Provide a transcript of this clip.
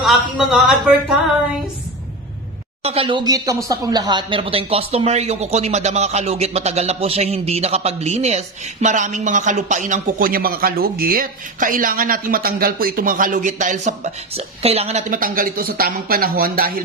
Aking mga advertise. Mga kalugit, kamusta pong lahat? Meron po tayong customer, yung kuko ni Madam, mga kalugit, matagal na po siya hindi nakapaglinis. Maraming mga kalupain ang kuko niya, mga kalugit. Kailangan natin matanggal po ito, mga kalugit, dahil kailangan natin matanggal ito sa tamang panahon dahil